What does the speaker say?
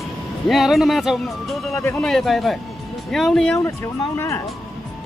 यहाँ हेर न माछा, जो जसलाई देखाउन यता यता। यहाँ आउनु, यहाँ आउनु, छेउमा आउन।